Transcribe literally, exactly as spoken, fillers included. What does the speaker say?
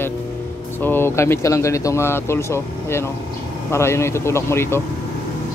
So gamit ka lang ganitong uh, tools, oh. Ayan oh, para yun ang itutulak mo rito.